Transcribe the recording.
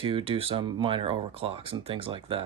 To do some minor overclocks and things like that.